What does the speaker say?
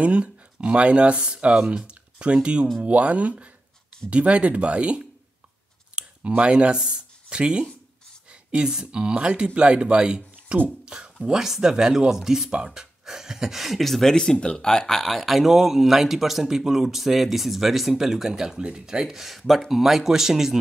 Minus 21 divided by minus 3 is multiplied by 2. What's the value of this part? It's very simple. I know 90% people would say this is very simple, you can calculate it, right? But my question is